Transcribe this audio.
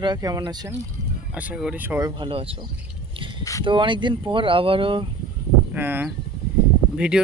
কেমন আছেন? আশা করি সবাই ভালো আছো। তো অনেকদিন পর আবারও ভিডিও।